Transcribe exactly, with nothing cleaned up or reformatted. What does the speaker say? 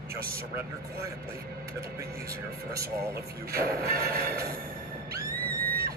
Just surrender quietly. It'll be easier for us all if you...